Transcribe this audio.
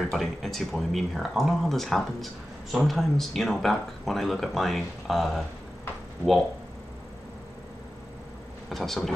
Everybody, it's your boy Meme here. I don't know how this happens. Sometimes, you know, back when I look at my wall, I thought somebody